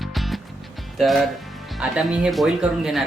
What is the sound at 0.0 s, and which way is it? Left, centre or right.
Music, centre.